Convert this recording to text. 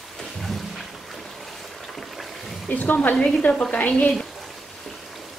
इसको हम हलवे की तरह पकाएंगे।